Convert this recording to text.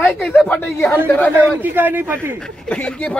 कैसे फटेगी? हम डराने वाले। इनकी काहे नहीं फटी? इनकी।